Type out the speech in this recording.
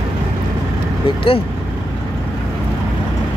¿De qué?